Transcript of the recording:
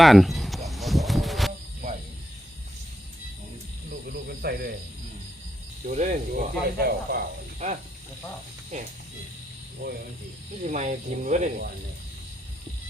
าน ลูกกับลูกกันใส่เลย อยู่เลย อยู่ที่เจ้าเปล่า อ่ะ โอ้ยมันสิ นี่สิไม่ทิมเลยนี่